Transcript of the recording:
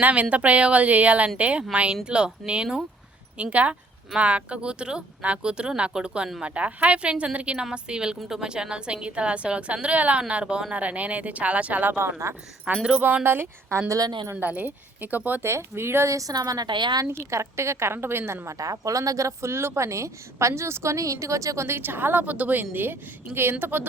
నా వింత ప్రయోగాలు చేయాలంటే మా ఇంట్లో నేను, ఇంకా మా అక్క కూతురు, నా కూతురు, నా కొడుకు అనమాట. హాయ్ ఫ్రెండ్స్, అందరికీ నమస్తే. Welcome to my channel Sangeetha Lasya vlogs. అందరూ ఎలా ఉన్నారు? బాగున్నారా? నేనైతే చాలా చాలా బాగున్నా. అందరూ బాగుండాలి, అందులో నేను ఉండాలి. ఇకపోతే వీడియో తీస్తున్నామన్న టయానికి కరెక్ట్గా కరెంటు పోయిందనమాట. పొలం దగ్గర ఫుల్ పని చూసుకొని ఇంటికి వచ్చే కొందికి చాలా పొద్దుపోయింది. ఇంకా ఎంత పొద్దు.